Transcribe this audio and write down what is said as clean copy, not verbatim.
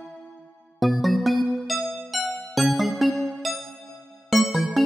(no speech)